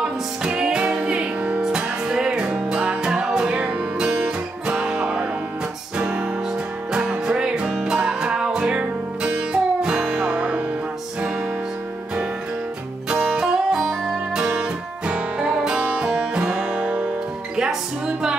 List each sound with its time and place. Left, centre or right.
0.0 s music: centre
4.6 s music: centre
13.1 s music: centre
14.3 s music: centre